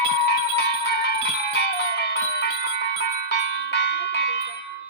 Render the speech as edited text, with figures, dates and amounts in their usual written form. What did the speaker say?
বাজার পারি না।